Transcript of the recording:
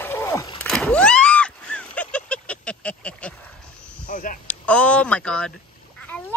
How's that? Oh my God.